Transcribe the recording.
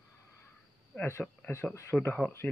Esok-esok sudoh hok.